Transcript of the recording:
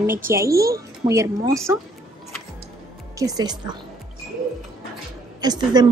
Mickey ahí, muy hermoso. ¿Qué es esto? Este es de